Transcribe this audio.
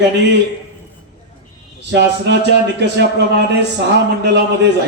ठिकाणी शासनाच्या निकषाप्रमाणे 6 मंडलामध्ये.